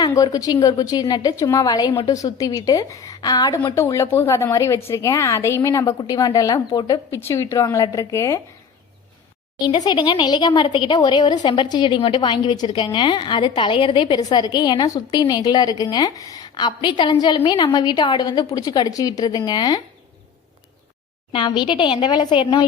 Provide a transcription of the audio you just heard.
அங்கே ஒரு குச்சி இங்கே ஒரு குச்சி நட்டு சும்மா வலையை மட்டும் சுற்றி விட்டு ஆடு மட்டும் உள்ளே போகாத மாதிரி வச்சுருக்கேன். அதையுமே நம்ம குட்டி வாண்டெல்லாம் போட்டு பிச்சு விட்டுருவாங்களாட்டிருக்கு. இந்த சைடுங்க நெல்லிக்காய் மரத்துக்கிட்ட ஒரே ஒரு செம்பருத்தி செடி மட்டும் வாங்கி வச்சுருக்கேங்க. அது தலையறதே பெருசாக இருக்குது. ஏன்னா சுற்றி நெகிழாக இருக்குங்க. அப்படி தலைஞ்சாலுமே நம்ம வீட்டு ஆடு வந்து பிடிச்சி கடிச்சு விட்டுருதுங்க. நான் வீட்டுகிட்ட எந்த வேலை செய்யணும்.